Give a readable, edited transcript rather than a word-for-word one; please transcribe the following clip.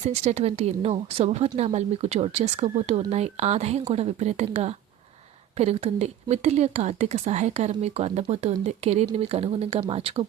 ఆశించినటువంటి ఎన్నో శుభపరిణామాలు మీకు చోటు చేసుకోబోతూ ఉన్నాయి. ఆదాయం కూడా విపరీతంగా పెరుగుతుంది. మిత్రుల యొక్క ఆర్థిక సహాయకారం మీకు అందబోతుంది. కెరీర్ని మీకు అనుగుణంగా మార్చుకో.